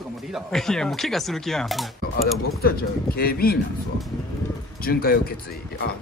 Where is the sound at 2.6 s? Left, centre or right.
Left.